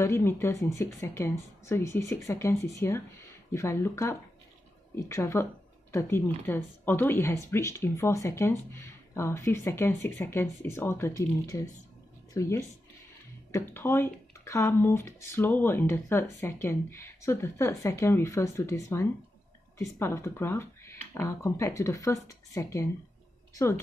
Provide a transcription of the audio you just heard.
30 meters in 6 seconds. So you see 6 seconds is here. If I look up, it traveled 30 meters. Although it has reached in 4 seconds, 5th second, 6 seconds is all 30 meters. So yes, the toy car moved slower in the third second. So the third second refers to this one, this part of the graph, compared to the first second. So